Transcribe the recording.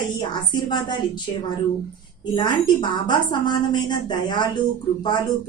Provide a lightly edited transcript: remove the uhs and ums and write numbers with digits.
ఈ ఆశీర్వాదాలు ఇచ్చేవారు. ఇలాంటి బాబా సమానమైన దయాలు కృపాలు.